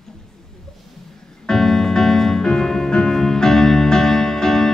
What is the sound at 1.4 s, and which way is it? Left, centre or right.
Music, centre.